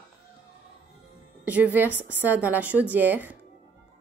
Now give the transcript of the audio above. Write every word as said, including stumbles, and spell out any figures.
Je verse ça dans la chaudière.